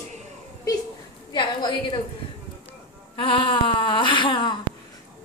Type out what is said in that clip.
Peace. Sekejap, buat gigi tu. Ah.